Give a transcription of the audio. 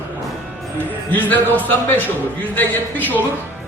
%95 olur, %70 olur.